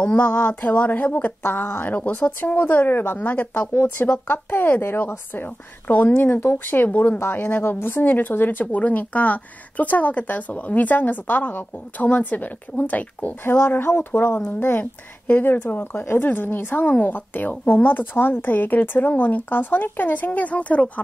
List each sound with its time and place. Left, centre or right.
0.2 s speech: left
2.0 s speech: left
3.7 s speech: left
13.4 s speech: left